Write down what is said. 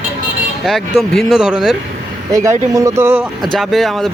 একদম ভিন্ন ধরনের। এই গাড়িটি মূলত যাবে আমাদের।